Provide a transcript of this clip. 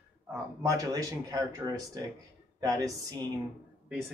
modulation characteristic that is seen basically.